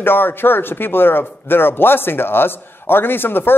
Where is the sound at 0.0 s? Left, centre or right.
Left.